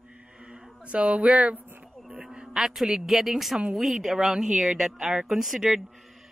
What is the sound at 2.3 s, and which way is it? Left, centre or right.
A woman's voice, centre.